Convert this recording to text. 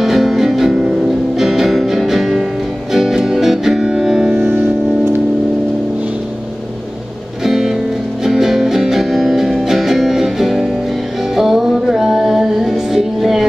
Old rusty.